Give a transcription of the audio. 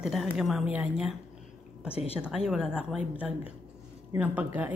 Tira hanggang mamaya niya. Pasensya na kayo, wala na ako may vlog. Yun ang pagkain.